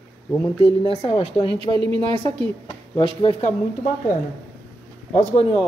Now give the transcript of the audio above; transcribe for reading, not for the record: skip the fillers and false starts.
Vou manter ele nessa rocha. Então a gente vai eliminar essa aqui. Eu acho que vai ficar muito bacana. Olha os gonió,